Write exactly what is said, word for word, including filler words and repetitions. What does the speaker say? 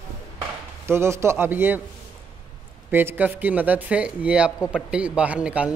तो दोस्तों अब ये पेचकस की मदद से ये आपको पट्टी बाहर निकालनी।